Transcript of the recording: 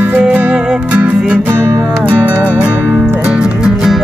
සිනහා.